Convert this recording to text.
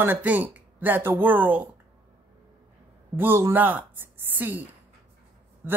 To think that the world will not see.